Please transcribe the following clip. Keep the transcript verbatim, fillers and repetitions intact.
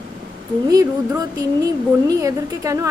তুমি রুদ্র, তিন্নি, বন্নি এদেরকে কেন?